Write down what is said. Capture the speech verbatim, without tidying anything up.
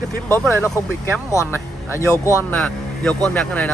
Cái phím bấm ở đây nó không bị kém mòn này. À, nhiều con là nhiều con mẹc cái này là.